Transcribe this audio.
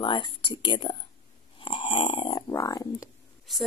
Life together. Haha, that rhymed. So.